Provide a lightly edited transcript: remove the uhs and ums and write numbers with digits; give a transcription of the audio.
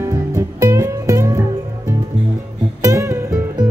(no speech)